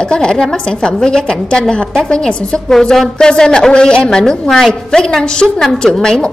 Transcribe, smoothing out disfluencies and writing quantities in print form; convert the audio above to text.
Có thể ra mắt sản phẩm với giá cạnh tranh là hợp tác với nhà sản xuất Gozon. Gozon là OEM ở nước ngoài với năng suất 5 triệu máy một.